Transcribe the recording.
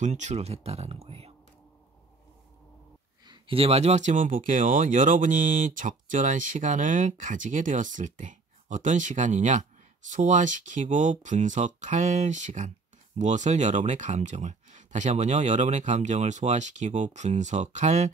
분출을 했다라는 거예요. 이제 마지막 질문 볼게요. 여러분이 적절한 시간을 가지게 되었을 때 어떤 시간이냐? 소화시키고 분석할 시간. 무엇을? 여러분의 감정을. 다시 한번요. 여러분의 감정을 소화시키고 분석할.